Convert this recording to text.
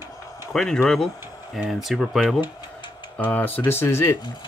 Quite enjoyable and super playable. So this is it.